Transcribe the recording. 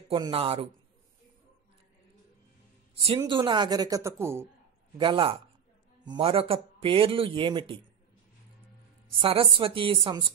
పేర్కొన్నారు. సింధు నాగరికతకు గల మరొక పేర్లు ఏమిటి? సరస్వతీ.